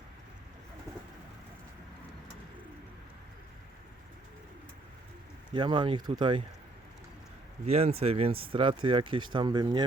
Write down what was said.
Ja mam ich tutaj więcej, więc straty jakieś tam bym nie